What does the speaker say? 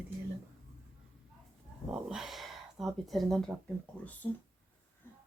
Diyelim. Vallahi daha beterinden Rabbim korusun.